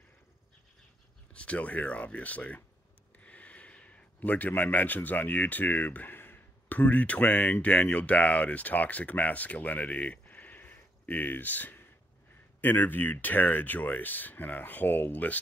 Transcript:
Still here, obviously. Looked at my mentions on YouTube. Pootie Twang Daniel Dowd is toxic masculinity is interviewed Tara Joyce and a whole list.